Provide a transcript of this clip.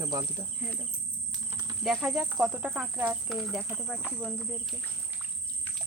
বালতিটা। হ্যাঁ দাও। দেখা যাক কতটা কাঁকড়া আজকে দেখাতে পারছি বন্ধুদেরকে।